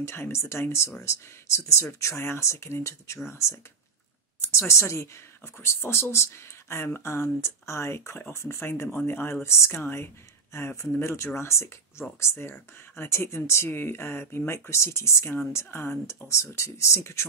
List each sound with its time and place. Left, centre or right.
0.0 s speech: left